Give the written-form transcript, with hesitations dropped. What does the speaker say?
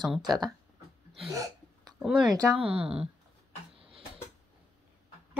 정자다. 우물정.